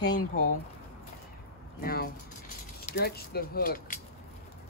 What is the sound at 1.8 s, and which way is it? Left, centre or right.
Speech, left.